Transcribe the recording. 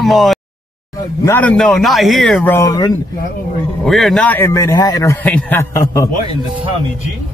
On. Not here, bro. We are not in Manhattan right now. What in the Tommy G?